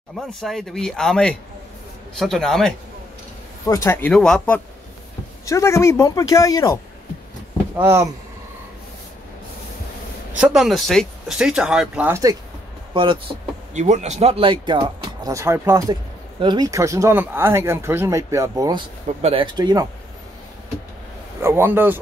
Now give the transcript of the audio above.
I'm inside the wee Ami, Citroen Ami. First time, you know what, but it's just like a wee bumper car, you know. Sitting on the seat, the seats are hard plastic, but it's, you wouldn't, it's not like that's hard plastic. There's wee cushions on them. I think them cushions might be a bonus, but a bit extra, you know. The windows.